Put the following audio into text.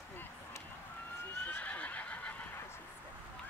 Pink. She's just pink because she's stiff.